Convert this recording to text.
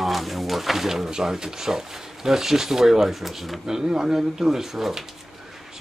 And work together as I do. So that's just the way life is. And you know, I've been doing this forever.